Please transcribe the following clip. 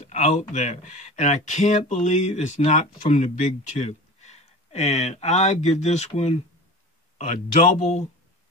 Out there. And I can't believe it's not from the big two. And I give this one a double.